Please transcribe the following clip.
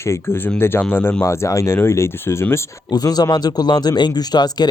Gözümde canlanır mazi, aynen öyleydi sözümüz. Uzun zamandır kullandığım en güçlü asker.